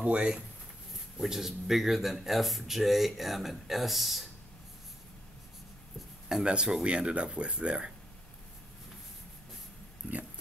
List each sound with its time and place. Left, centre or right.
0.0 s speech: right
1.1 s speech: centre
5.9 s a sound: centre
6.4 s speech: centre